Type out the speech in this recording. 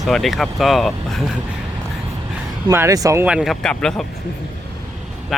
สวัสดีครับก็ มาได้2 วันครับกลับแล้วครับ